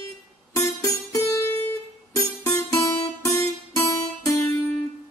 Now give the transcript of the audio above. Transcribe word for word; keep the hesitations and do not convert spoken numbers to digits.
(no speech)